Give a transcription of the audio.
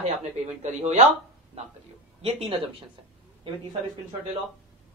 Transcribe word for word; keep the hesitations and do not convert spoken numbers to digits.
आपने पेमेंट करी हो या ना करी हो। ये तीन अजम्पशंस है। ये तीसरा भी स्क्रीनशॉट ले लो।